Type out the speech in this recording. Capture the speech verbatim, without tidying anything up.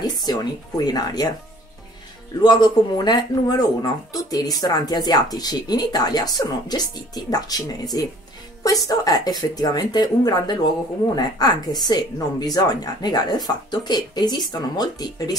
Tradizioni culinarie. Luogo comune numero uno. Tutti i ristoranti asiatici in Italia sono gestiti da cinesi. Questo è effettivamente un grande luogo comune, anche se non bisogna negare il fatto che esistono molti ristoranti.